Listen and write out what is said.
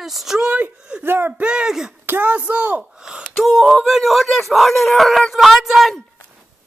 Destroy their big castle!